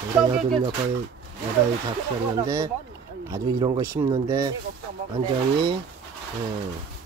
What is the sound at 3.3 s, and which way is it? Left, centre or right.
Speech, centre.